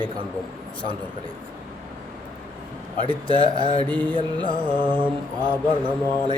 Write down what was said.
காண்போம் சான்றோர்களே. அடித்த அடியெல்லாம் ஆபரண மாலை.